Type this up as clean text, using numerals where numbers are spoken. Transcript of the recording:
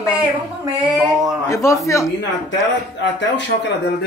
Comer, vamos comer. Bora. Eu vou filmar. Menina, até o chão que ela dela.